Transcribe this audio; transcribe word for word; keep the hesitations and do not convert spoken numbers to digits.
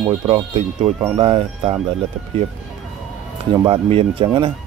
មួយប្រុសទិញទួចផងដែរតាមដែលលទ្ធភាពខ្ញុំបាទមានអញ្ចឹងណា។